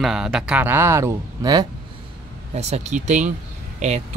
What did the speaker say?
Da Carraro, né? Essa aqui tem.